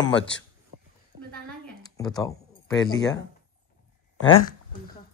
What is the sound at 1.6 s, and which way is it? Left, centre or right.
Music, centre.